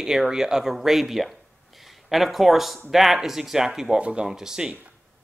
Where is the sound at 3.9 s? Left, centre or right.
Right.